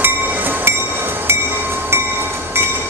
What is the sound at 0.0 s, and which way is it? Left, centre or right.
Train, right.